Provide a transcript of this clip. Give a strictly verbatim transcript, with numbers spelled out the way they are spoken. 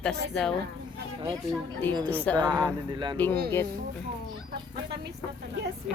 Tas daw. Ah, ito yung Dito sa ano, nila, no? Benguet. Matamis na talaga. Yes.